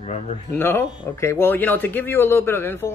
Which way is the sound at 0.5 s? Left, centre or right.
Centre.